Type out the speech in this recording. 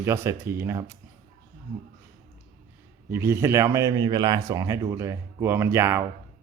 ยอดเศรษฐีนะครับ EP ที่แล้วไม่ได้มีเวลาส่งให้ดูเลย กลัวมันยาว